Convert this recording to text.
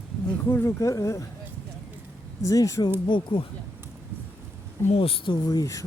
Виходжу з іншого боку мосту вийшов.